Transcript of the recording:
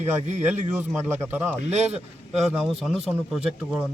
ಎಲ್ಲಿ ಯೂಸ್ ಮಾಡ್ಲಕತ್ತಾರ ಅಲ್ಲೇ ನಾವು ಸಣ್ಣ ಸಣ್ಣ ಪ್ರಾಜೆಕ್ಟ್ಗಳನ್ನು.